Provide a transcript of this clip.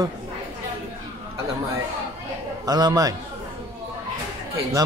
名前。名前。